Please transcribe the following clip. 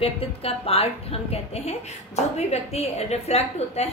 व्यक्तित्व का पार्ट हम कहते हैं। जो भी व्यक्ति रिफ्लेक्ट होता है।